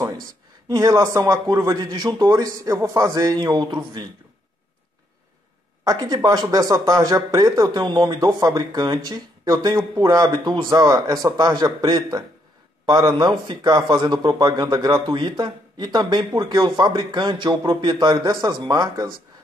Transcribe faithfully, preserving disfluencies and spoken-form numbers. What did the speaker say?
Em relação à curva de disjuntores, eu vou fazer em outro vídeo. Aqui debaixo dessa tarja preta eu tenho o nome do fabricante. Eu tenho por hábito usar essa tarja preta para não ficar fazendo propaganda gratuita e também porque o fabricante ou proprietário dessas marcas